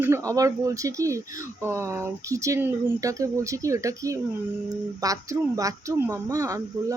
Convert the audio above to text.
আবার বলছে কি, কিচেন রুমটাকে বলছে কি, ওটা কি বাথরুম বাথরুম মাম্মা? আমি বললাম।